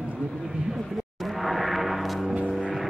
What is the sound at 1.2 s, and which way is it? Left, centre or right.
Gong, centre.